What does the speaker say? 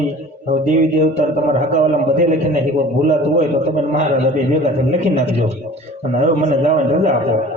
હવે દેવી દેવતા તમારા હગાવાલામાં બધે લખી નાખી, કોઈ ભૂલાતું હોય તો તમે મહારાજા બે ભેગા થઈને લખી નાખજો અને હવે મને જવાની રજા આપો.